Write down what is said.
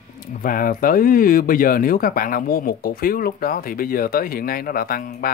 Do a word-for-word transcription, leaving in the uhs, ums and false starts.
Và tới bây giờ nếu các bạn nào mua một cổ phiếu lúc đó thì bây giờ tới hiện nay nó đã tăng.